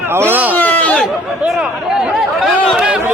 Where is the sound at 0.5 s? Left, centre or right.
Left.